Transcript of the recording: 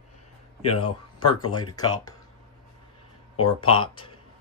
You know, percolate a cup or a pot.